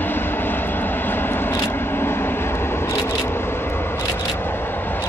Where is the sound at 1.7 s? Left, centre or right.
Left.